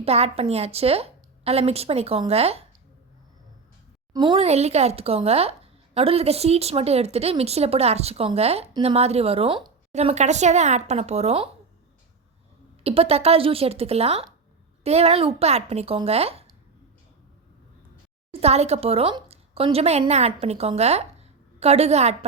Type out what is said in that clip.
இப்போ ஆட் பண்ணியாச்சு. நல்லா மிக்ஸ் பண்ணிக்கோங்க. 3 நெல்லிக்காய் எடுத்துக்கோங்க. நடுவில் இருக்க சீட்ஸ் மட்டும் எடுத்துகிட்டு மிக்சியில் போட்டு அரைச்சிக்கோங்க. இந்த மாதிரி வரும். நம்ம கடைசியாக தான் ஆட் பண்ண போகிறோம். இப்போ தக்காளி ஜூஸ் எடுத்துக்கலாம். தேவையான உப்பு ஆட் பண்ணிக்கோங்க. தாளிக்க போகிறோம். கொஞ்சமாக எண்ணெய் ஆட் பண்ணிக்கோங்க. கடுகு ஆட்.